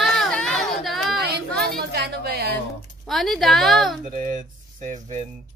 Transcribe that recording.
Money down. Ngayon po, magkano ba yan? Money down. 107.